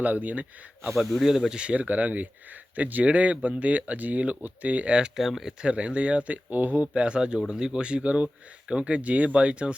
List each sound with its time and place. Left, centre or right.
0.0 s speech: right
1.2 s speech: centre
1.5 s speech: right
5.1 s speech: centre
5.6 s speech: right
6.8 s speech: right